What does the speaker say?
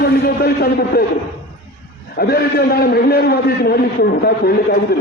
ಜವಾಬ್ದಾರಿ ತಂದು ಬಿಡ್ತಾ ಇದ್ರು. ಅದೇ ರೀತಿ ನಾಳೆ ಮಹಿಳೆಯರು ಮಾತ್ರ ಮಾಡ್ಲಿಕ್ಕೆ ಸಾಕು, ಹೇಳಲಿಕ್ಕೆ ಆಗುದಿಲ್ಲ.